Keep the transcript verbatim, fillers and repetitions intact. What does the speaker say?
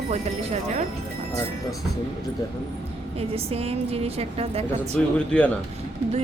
পঁয়তাল্লিশ হাজার। আর একটা আছে same, এটা দেখেন। এই যে সেম জিনিস একটা দেখাচ্ছি। এটা হচ্ছে দুই ভরি দুই আনা। দুই।